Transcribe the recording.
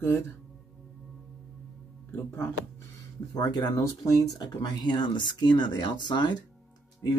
Good. Peel proper. Before I get on those planes, I put my hand on the skin on the outside.